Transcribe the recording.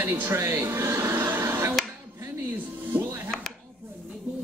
Penny tray. And without pennies, will I have to offer a nickel?